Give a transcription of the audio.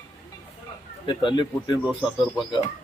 అంటే తల్లి పుట్టినరోజు సందర్భంగా.